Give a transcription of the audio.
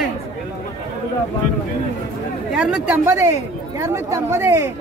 250, 250.